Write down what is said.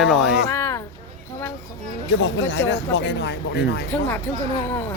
หน่อย เพราะว่าของ จะบอกมันหลายนะบอกหน่อยๆบอกหน่อย ทั้งบาปทั้งคนหอ